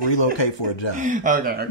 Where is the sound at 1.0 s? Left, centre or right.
Centre.